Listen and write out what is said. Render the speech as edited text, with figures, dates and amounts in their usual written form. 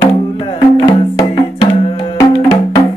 Full खसेछ।